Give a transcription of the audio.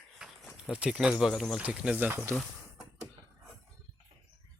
Thickness बघा, तुम्हाला thickness दाखवतो.